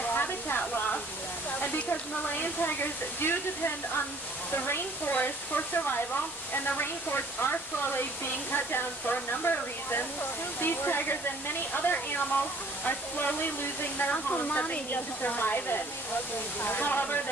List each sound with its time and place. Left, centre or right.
0.1 s a sound: left
1.6 s speech: left
9.4 s speech: left